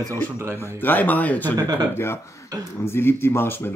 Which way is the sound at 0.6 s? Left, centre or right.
Left.